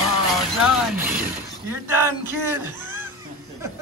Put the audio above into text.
Oh, done. You're done, kid.